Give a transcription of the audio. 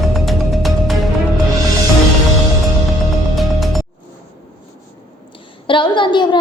ರಾಹುಲ್ ಗಾಂಧಿ ಅವರ